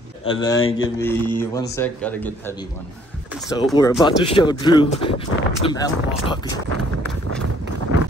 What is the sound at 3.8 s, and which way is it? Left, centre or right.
Speech, centre.